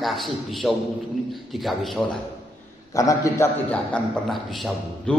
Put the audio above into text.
Kasih bisa wudu digawe salat. Karena kita tidak akan pernah bisa wudu.